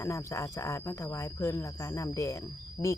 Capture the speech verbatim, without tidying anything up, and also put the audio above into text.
น้ำสะอาดสะอาดมาถวายเพิ่นแล้วก็น้ำแดงบิ๊ก